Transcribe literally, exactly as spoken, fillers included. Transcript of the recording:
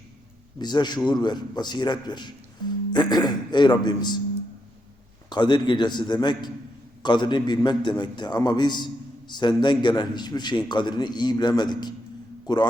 Bize şuur ver, basiret ver. Ey Rabbimiz, Kadir Gecesi demek, kadrini bilmek demekti. Ama biz senden gelen hiçbir şeyin kadrini iyi bilemedik. Kur'an